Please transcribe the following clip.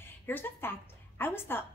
Here's a fact. I was the